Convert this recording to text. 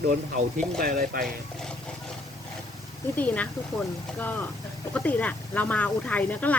โดนเผาทิ้งไปอะไรไป นี่ดีนะทุกคนก็ปกติแหละเรามาอุทัยเนี่ยก็หลาย